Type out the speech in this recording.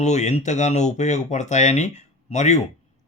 ఎంతగానో ఉపయోగపడతాయని మరియు.